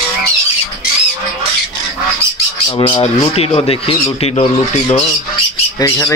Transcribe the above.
আমরা লুটিনো দেখি, লুটিনো এইখানে।